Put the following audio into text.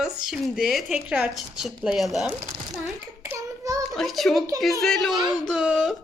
Şimdi tekrar çıt çıtlayalım. Ben kıpkırmızı oldu. Ay çok güzel oldu.